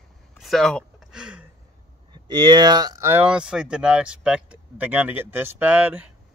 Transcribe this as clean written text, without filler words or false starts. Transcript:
So, yeah, I honestly did not expect the gun to get this bad.